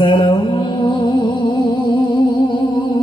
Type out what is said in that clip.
सनम।